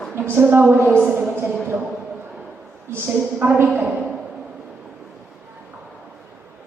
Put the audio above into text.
നബി സല്ലല്ലാഹു അലൈഹി വസല്ലമ ചരിത്രം. ഇശൽ അറബിക്കര.